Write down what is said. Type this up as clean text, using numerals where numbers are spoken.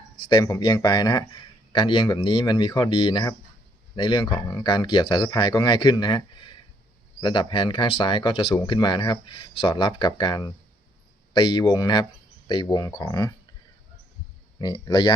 Stem ผมเอียงไปนะฮะการเอียงแบบนี้มันมีข้อดีนะครับ ในเรื่องของการเกี่ยวสายสะพายก็ง่ายขึ้นนะฮะ ระดับแฮนด์ข้างซ้ายก็จะสูงขึ้นมานะครับ สอดรับกับการ ตีวงนะครับ ตีวงของ นี่ระยะ